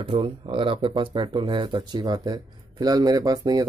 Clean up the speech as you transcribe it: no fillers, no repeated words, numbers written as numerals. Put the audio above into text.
Petrol, अगर आपके पास petrol है तो अच्छी बात है, फ़िलहाल मेरे पास नहीं है।